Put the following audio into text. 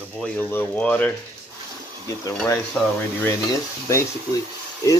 Boil a little water. Get the rice already ready. It's basically,